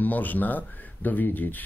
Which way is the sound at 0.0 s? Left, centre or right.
Left.